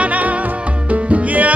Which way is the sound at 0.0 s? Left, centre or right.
Right.